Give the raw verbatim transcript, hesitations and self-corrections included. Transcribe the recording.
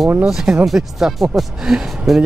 No sé dónde estamos. Miren,